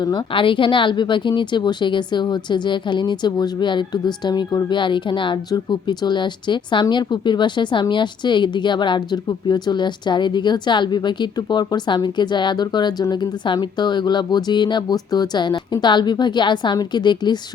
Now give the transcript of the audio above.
জন্য। আর এখানে আলবি পাখি নিচে বসে গেছে, হচ্ছে যে খালি নিচে বসবে আর একটু দুষ্টামি করবে। আর এখানে আরজুর ফুপ্পি চলে আসছে, সামিয়ার ফুপ্পির বাসায় সামিয়া আসছে, এদিকে আবার আরজুর ফুপ্পিও চলে আসছে। আর এদিকে হচ্ছে আলবি পাখি একটু পর পর সামিরকে যায় আদর করার জন্য, কিন্তু সামির তো এগুলা বোঝেই না, বসতেও চায় না। কিন্তু আলবি পাখি আর সামিরকে দেখলেই